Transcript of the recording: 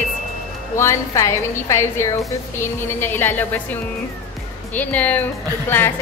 It's 1-5, hindi 5-0, 15. Hindi na niya ilalabas yung the glasses.